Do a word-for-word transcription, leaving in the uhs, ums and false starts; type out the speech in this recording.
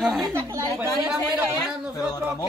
Pues sí, vamos a ir a poner nosotros.